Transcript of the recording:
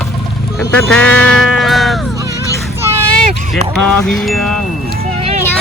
แทนแทน เจ็ดพอเพียง